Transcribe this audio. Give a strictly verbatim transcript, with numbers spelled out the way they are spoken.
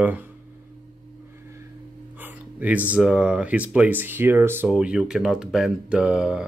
His, uh, his place here, so you cannot bend the